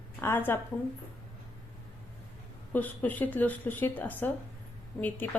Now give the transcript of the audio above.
आज आपण खुसखुशीत लुसलुशीत असं मेथी.